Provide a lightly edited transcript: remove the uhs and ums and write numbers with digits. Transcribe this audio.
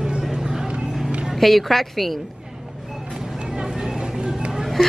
Hey, you crack fiend.